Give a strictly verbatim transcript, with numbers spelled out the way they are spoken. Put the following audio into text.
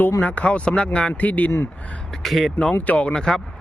ซุ้มนะเข้าสำนักงานที่ดินเขตหนองจอกนะครับ